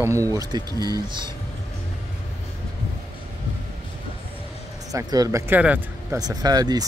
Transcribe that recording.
A murtik így. Aztán körbe keret, persze feldísz.